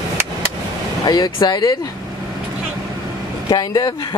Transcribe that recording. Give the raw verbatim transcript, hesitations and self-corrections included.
Are you excited? Kind of.